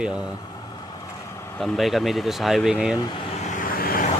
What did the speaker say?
Tambay kami dito sa highway ngayon.